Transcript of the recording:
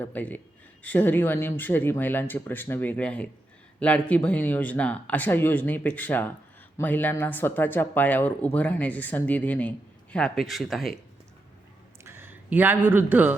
पाहिजे. शहरी व निमशहरी महिलांचे प्रश्न वेगळे आहेत. लाडकी बहीण योजना अशा योजनेपेक्षा महिलांना स्वतःच्या पायावर उभं राहण्याची संधी देणे हे अपेक्षित आहे. याविरुद्ध.